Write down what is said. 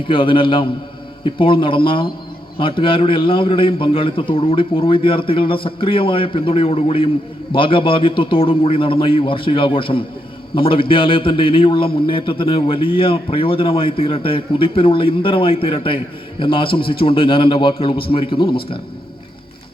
അതിനെല്ലാം ഇപ്പോൾ നടന്ന നാട്ടുകാരുടെ എല്ലാവരുടെയും പങ്കാളിത്തത്തോടുകൂടി, പൂർവ്വ വിദ്യാർത്ഥികളുടെ സക്രിയമായ പിന്തുണയോടുകൂടിയും ഭാഗഭാഗിത്വത്തോടും കൂടി നടന്ന ഈ വാർഷികാഘോഷം നമ്മുടെ വിദ്യാലയത്തിന്റെ ഇനിയുള്ള മുന്നേറ്റത്തിന് വലിയ പ്രയോജനമായി തീരട്ടെ, കുതിപ്പിനുള്ള ഇന്ധനമായി തീരട്ടെ എന്ന് ആശംസിച്ചുകൊണ്ട് ഞാൻ എന്റെ വാക്കുകൾ ഉപസംഹരിക്കുന്നു. നമസ്കാരം.